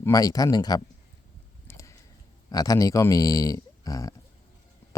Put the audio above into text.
มาอีกท่านหนึ่งครับ ท่านนี้ก็มี